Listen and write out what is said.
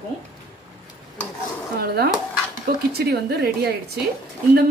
அவ்வளோதான். இப்போ கிச்சடி வந்து ரெடி ஆயிடுச்சு. இந்த